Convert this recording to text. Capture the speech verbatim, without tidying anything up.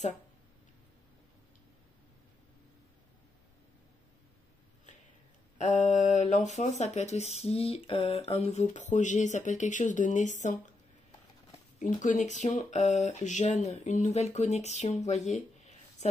Euh, l'enfant, ça peut être aussi euh, un nouveau projet, ça peut être quelque chose de naissant, une connexion euh, jeune, une nouvelle connexion, vous voyez. Ça